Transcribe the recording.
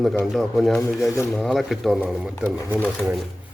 കണ്ടു. അപ്പോൾ ഞാൻ വിചാരിച്ചു നാളെ കിട്ടുമെന്നാണ്, മറ്റന്നാൾ 3 ദിവസം കഴിഞ്ഞ്.